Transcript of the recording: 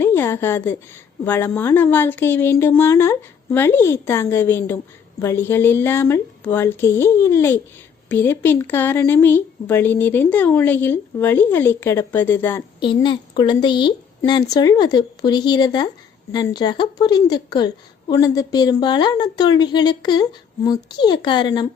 ஆகாது. வளமான வாழ்க்கை வேண்டுமானால் வலியை தாங்க வேண்டும். வலிகள் இல்லாமல் வாழ்க்கையே இல்லை. பிறப்பின் காரணமே வலி நிறைந்த உலகில் வலிகளை கடப்பதுதான். என்ன குழந்தையே, நான் சொல்வது புரிகிறதா? நன்றாக புரிந்து கொள். உனது பெரும்பாலான தோல்விகளுக்கு முக்கிய காரணம்.